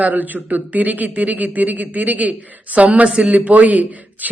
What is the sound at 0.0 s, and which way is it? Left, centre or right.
Speech, right.